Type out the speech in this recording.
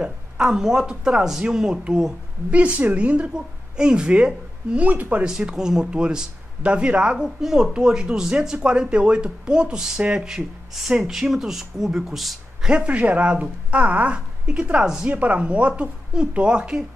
A moto trazia um motor bicilíndrico em V, muito parecido com os motores da Virago, um motor de 248,7 centímetros cúbicos refrigerado a ar e que trazia para a moto um torque